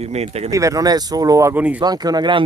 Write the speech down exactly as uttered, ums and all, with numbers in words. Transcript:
Che River non è solo agonismo, anche una grande.